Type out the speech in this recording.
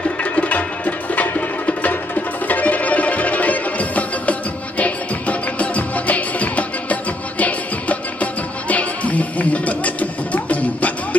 (no speech)